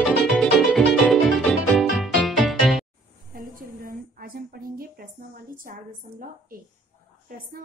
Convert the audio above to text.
Hello children, आज हम पढ़ेंगे प्रश्नावली 4.1। प्रश्नावली।